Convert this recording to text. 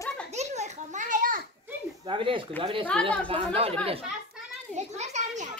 دل می‌خوام من حیات. ولش کن، ولش کن، ولش کن. یه دونش هم میاد.